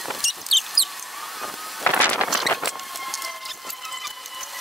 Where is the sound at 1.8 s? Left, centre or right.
Left.